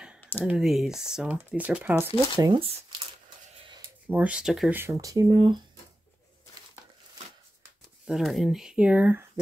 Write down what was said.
And these. So these are possible things. More stickers from Temu that are in here.